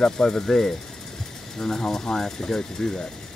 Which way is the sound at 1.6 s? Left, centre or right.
Centre.